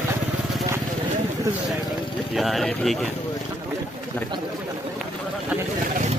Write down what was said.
यार ये ठीक है।